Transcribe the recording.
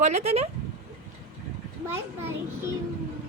বলো তাহলে। Bye bye.